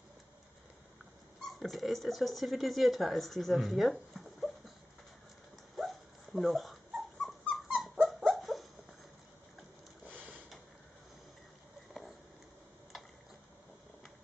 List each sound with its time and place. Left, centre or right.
1.6 s speech: centre
5.8 s dog: centre
10.0 s a sound: right